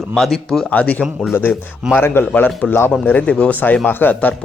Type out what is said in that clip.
மதிப்பு அதிகம் உள்ளது. மரங்கள் வளர்ப்பு லாபம் நிறைந்த விவசாயமாக தற்போது.